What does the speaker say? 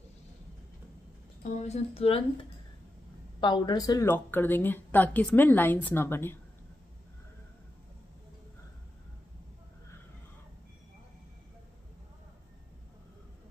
अब हम इसे तुरंत पाउडर से लॉक कर देंगे ताकि इसमें लाइंस ना बने।